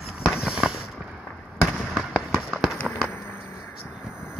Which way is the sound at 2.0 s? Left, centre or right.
Centre.